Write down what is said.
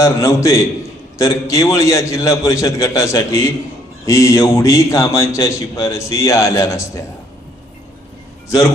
नव्हते तर केवळ या जिल्हा परिषद गटासाठी ही एवढी कामांच्या शिफारसी या आल्या नसत्या. जर.